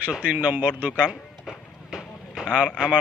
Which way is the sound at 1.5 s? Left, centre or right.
Centre.